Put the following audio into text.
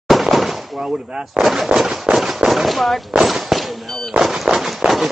Well, I would have asked. Never mind. So now that.